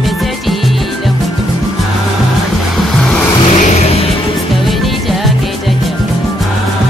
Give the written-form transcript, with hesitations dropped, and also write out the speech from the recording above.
Meseti.